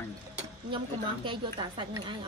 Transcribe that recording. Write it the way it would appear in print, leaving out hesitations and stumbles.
ខ្ញុំកុំមកគេយកតែសាច់នឹងឯង។